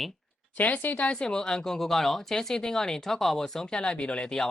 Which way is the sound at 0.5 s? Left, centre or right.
Left.